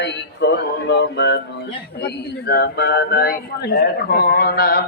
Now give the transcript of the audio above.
করলো মানুষ এই জামানায় এখন।